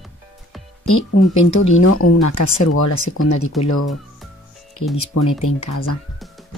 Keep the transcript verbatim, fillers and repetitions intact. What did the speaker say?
e un pentolino o una casseruola a seconda di quello che disponete in casa.